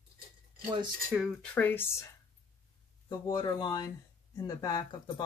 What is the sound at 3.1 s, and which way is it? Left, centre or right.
Speech, centre.